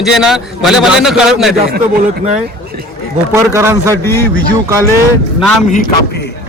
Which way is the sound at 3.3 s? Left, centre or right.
Centre.